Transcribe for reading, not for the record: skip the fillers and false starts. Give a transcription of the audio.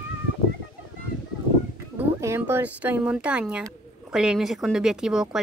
È un posto in montagna. Qual è il mio secondo obiettivo? Qual